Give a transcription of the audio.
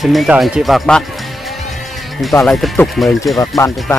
Xin chào anh chị và các bạn. Chúng ta lại tiếp tục mời anh chị và các bạn chúng ta.